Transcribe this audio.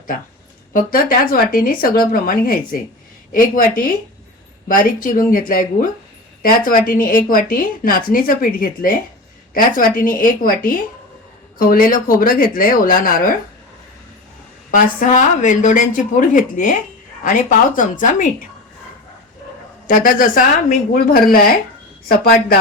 फक्त त्याच वाटीने सगळं प्रमाण घ्यायचे. एक वाटी बारीक चिरून घेतलाय गूळ, त्याच वाटीने एक वाटी नाचणीचं पीठ घेतलंय, त्याच वाटीने एक वाटी खवलेलं खोबरं घेतलंय, ओला नारळ, 5-6 वेलदोड्यांची पूड घेतली आहे आणि पाव चमचा मीठ. तर आता जसा मी गूळ भरलाय सपाट.